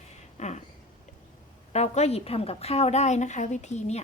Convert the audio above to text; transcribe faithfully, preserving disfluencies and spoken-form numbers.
อ่ะ เราก็หยิบทำกับข้าวได้นะคะ วิธีเนี้ย